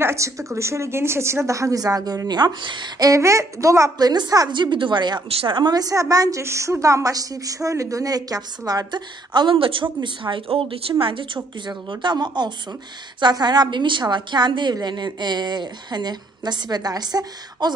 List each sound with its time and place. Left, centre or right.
0.0 s a woman's voice: right
3.0 s a woman's voice: right
4.0 s a woman's voice: right
4.5 s a woman's voice: right
6.4 s a woman's voice: right
14.0 s a woman's voice: right